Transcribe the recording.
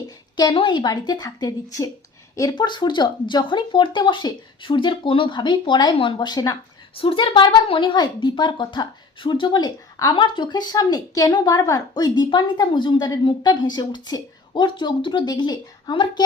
কেন এই বাড়িতে থাকতে দিচ্ছে। এরপর সূর্য যখনই পড়তে বসে, সূর্যের কোনোভাবেই পড়ায় মন বসে না। সূর্যের বারবার মনে হয় দীপার কথা। সূর্য বলে, আমার চোখের সামনে কেন বারবার ওই দীপান্বিতা মজুমদারের মুখটা ভেসে উঠছে? ওর চোখ দুটো দেখলে আমার।